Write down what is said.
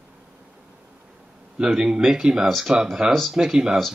Loading Mickey Mouse Clubhouse, Mickey Mouse.